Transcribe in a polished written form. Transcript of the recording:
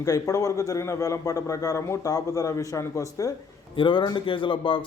ఇంకా ఇప్పటి వరకు జరిగిన వేలంపాట ప్రకారము టాప్ ధర విషయానికి వస్తే 22 కేజీల బాక్స్.